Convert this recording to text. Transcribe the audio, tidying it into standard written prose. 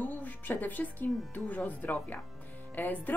Przede wszystkim dużo zdrowia.